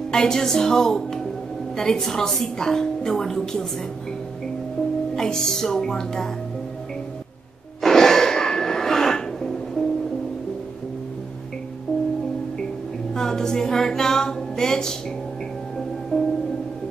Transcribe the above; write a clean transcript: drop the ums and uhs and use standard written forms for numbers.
I just hope that it's Rosita, the one who kills him. I so want that. Oh, does it hurt now, bitch?